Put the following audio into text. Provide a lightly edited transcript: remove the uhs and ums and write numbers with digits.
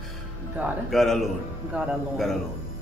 God. God alone. God alone. God alone.